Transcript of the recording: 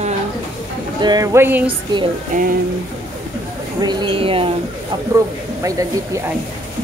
Their weighing scale and really approved by the DTI.